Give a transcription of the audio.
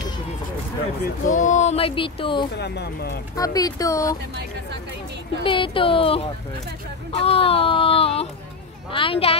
Oh, may Bito. La mama. Ah, Bito. Bito. Oh. Anda.